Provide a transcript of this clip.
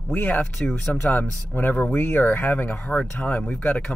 We have to sometimes, whenever we are having a hard time, we've got to come